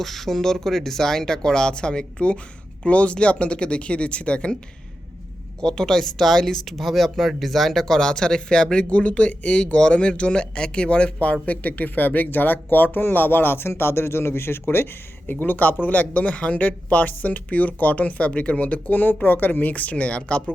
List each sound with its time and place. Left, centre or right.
0.0 s speech: centre; by 4.5 s left
5.5 s speech: centre; by 14.6 s left
15.3 s speech: left